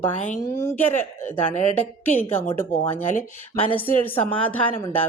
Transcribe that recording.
ഭയങ്കര ഇതാണ്. ഇടയ്ക്ക് എനിക്ക് അങ്ങോട്ട് പോകാഞ്ഞാൽ മനസ്സിനൊരു സമാധാനമുണ്ടാവില്ല.